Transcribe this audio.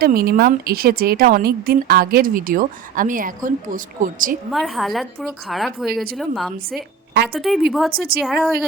Minimum এসেছে। এটা অনেক দিন আগের ভিডিও, আমি এখন পোস্ট করছি। আমার হালাত পুরো খারাপ হয়ে গেছিলো মামসে, এতটাই বিভৎস চেহারা হয়ে।